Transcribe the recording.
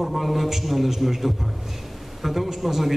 Formalna przynależność do partii. Tadeusz Mazowiecki.